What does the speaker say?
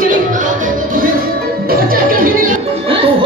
चली। तो चेक करके नहीं।